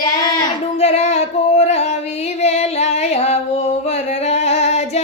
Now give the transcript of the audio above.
ડુંગરા કોરાવી વેલા આવો વરરાજા.